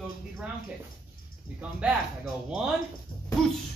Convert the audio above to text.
Go to lead round kick. We come back. I go one, push.